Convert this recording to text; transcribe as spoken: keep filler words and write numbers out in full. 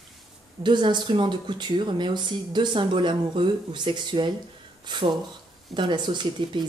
Deux instruments de couture, mais aussi deux symboles amoureux ou sexuels forts dans la société paysanne.